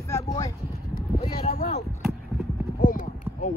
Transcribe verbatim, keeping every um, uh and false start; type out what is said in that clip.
Fat boy. Oh yeah, that route. Omar. Oh.